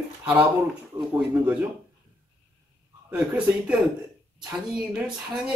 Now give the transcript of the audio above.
바라보고 있는 거죠. 네, 그래서 이때는 자기를 사랑해.